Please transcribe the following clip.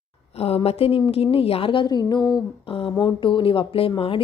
ಮತ್ತು ನಿಮ್ಗೆ ಇನ್ನು ಯಾರಿಗಾದ್ರೂ ಇನ್ನೂ ಅಮೌಂಟು ನೀವು ಅಪ್ಲೈ ಮಾಡಿ.